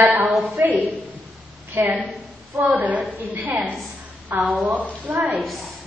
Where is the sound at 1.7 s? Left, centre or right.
Right.